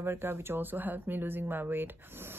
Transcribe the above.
Workout, which also helped me losing my weight.